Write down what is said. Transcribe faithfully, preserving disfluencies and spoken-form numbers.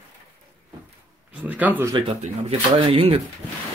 Ist nicht ganz so schlecht, das Ding. Habe ich jetzt rein hinge...